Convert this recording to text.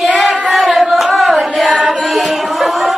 कर बोल्या।